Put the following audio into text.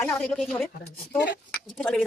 না আমাদের এগুলো খেয়ে কি হবে। তো।